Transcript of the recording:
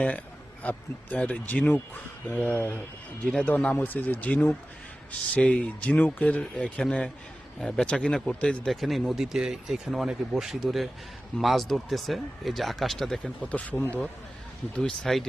আপনার ঝিনুক, ঝিনাইদহ নাম হচ্ছে যে ঝিনুক, সেই ঝিনুকের এখানে বেচাকিনা করতে দেখেন এই নদীতে এখানে অনেকে বড়শি ধরে মাছ ধরতেছে। এই যে আকাশটা দেখেন কত সুন্দর, দুই সাইডে।